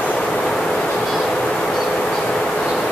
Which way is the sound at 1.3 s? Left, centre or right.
Centre.